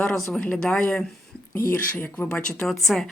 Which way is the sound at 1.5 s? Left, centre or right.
Left.